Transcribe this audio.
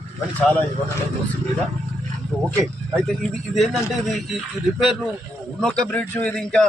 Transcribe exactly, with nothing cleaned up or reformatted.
ఇవన్నీ చాలా ఇవన్నీ ఉన్నాయి రోడ్స్ మీద. ఓకే, అయితే ఇది ఇది ఏంటంటే ఇది ఈ- ఈ రిపేర్లు ఉన్నొక్క బ్రిడ్జ్ ఇది ఇంకా.